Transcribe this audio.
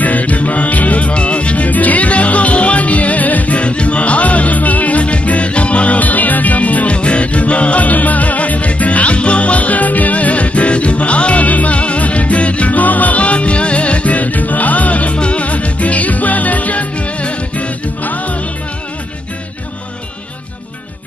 Chineke ụmụ nwanyị, ọ dị mma, ya kpọrọ oku ya za m. Ọ dị mma, akụ ụmụ okorobịa, ọ dị mma, ụmụ agbọghọbịa, ọ dị mma, igwe na-eche ndụ, ọ dị mma, ya kpọrọ oku ya za m.